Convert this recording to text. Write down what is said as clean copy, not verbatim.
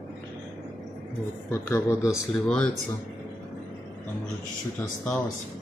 Вот пока вода сливается, там уже чуть-чуть осталось.